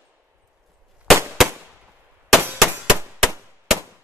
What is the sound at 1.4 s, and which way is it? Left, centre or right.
Firecracker, centre.